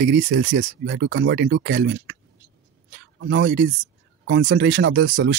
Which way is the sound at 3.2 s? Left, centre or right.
Right.